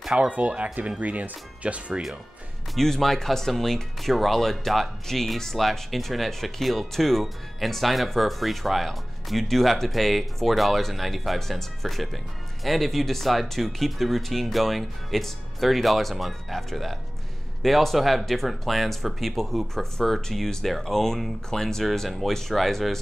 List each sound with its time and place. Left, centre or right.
0.0 s speech: centre
0.3 s speech: right
2.7 s speech: centre